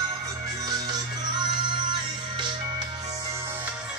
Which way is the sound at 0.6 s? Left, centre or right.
Right.